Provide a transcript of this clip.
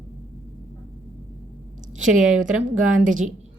ശരിയായ ഉത്തരം ഗാന്ധിജി.